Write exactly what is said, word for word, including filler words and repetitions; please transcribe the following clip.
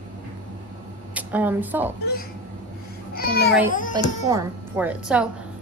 um, salt in the right like form for it. So.